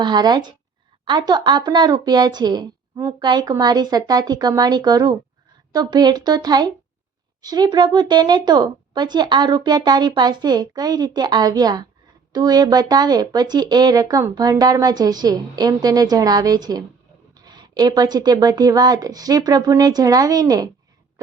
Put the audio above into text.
મહારાજ, આ તો આપના રૂપિયા છે. હું કાંઈક મારી સત્તાથી કમાણી કરું તો ભેટ તો થાય. શ્રી પ્રભુ તેને તો પછી આ રૂપિયા તારી પાસે કઈ રીતે આવ્યા તું એ બતાવે, પછી એ રકમ ભંડારમાં જશે એમ તેને જણાવે છે. એ પછી તે બધી વાત શ્રી પ્રભુને જણાવીને.